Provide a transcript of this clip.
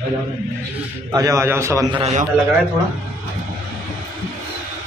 आ जाओ आ जाओ, सब अंदर आ जाओ। लग रहा है थोड़ा।